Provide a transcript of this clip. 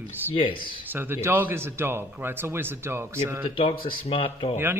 Yes. So the dog is a dog, right? It's always a dog. Yeah, but the dog's a smart dog. The only